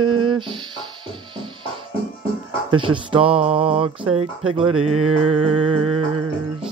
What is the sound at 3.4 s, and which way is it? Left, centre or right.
Mantra, right.